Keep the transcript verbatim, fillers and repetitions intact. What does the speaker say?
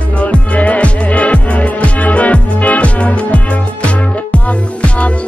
No day. The clock stops.